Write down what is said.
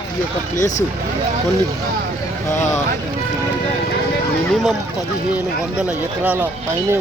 ఈ యొక్క ప్లేసు కొన్ని మినిమం 1500 ఎకరాల పైనే.